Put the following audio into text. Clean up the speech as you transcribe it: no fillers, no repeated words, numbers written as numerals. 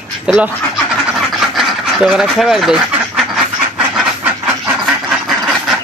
তো ল, তোরা খাবার দেই।